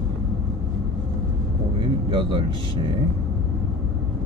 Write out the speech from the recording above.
5일 8시.